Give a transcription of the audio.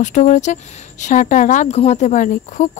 কষ্ট করেছে, সারাটা রাত ঘুমাতে পারেনি, খুব।